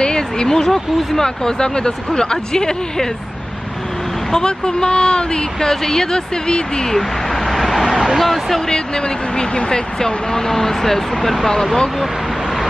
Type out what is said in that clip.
Rez i muž ovako uzima, kao zagleda se, kaže, a gdje je rez? Ovako mali, kaže, jedva se vidi. Uglavnom sve u redu, nema nikakvih infekcija, ono, sve je super, hvala Bogu.